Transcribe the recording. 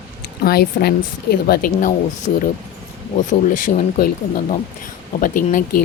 Hi friends, இது பார்த்திங்கன்னா ஒசூரில் சிவன் கோயிலுக்கு வந்திருந்தோம். இப்போ பார்த்திங்கன்னா கீழே.